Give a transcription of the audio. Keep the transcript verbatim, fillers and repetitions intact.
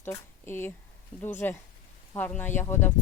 І дуже гарна ягода.